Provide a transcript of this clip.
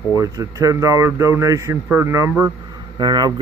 It's a $10 donation per number, and I've